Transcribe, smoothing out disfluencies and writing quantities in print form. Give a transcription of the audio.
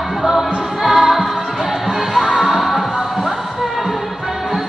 Moment is now, together we are. Our loved ones, family, friends.